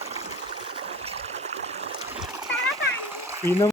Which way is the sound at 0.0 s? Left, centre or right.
Centre.